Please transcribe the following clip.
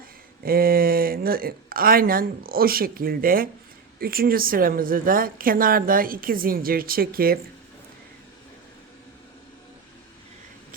Aynen o şekilde. Üçüncü sıramızı da kenarda iki zincir çekip.